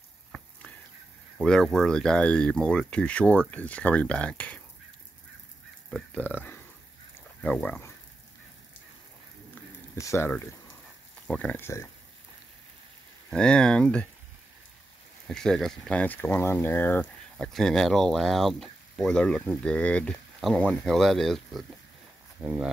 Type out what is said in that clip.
Over there where the guy mowed it too short, it's coming back. But, oh well. It's Saturday. What can I say? And, like I say, I got some plants going on there. I cleaned that all out. Boy, they're looking good. I don't know what the hell that is, but, and